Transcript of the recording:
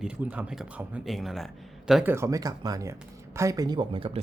ที่คุณทำให้กับเขานั่นเองนั่นแหละ แต่ถ้าเกิดเขาไม่กลับมาเนี่ยไพ่ใบนี้บอกเหมือนกับ The